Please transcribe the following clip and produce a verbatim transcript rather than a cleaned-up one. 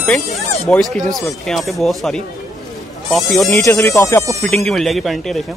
पे बॉयज़ की जीन्स रखी है यहाँ पे बहुत सारी काफ़ी, और नीचे से भी काफ़ी आपको फिटिंग की मिल जाएगी पैंट। ये देखें।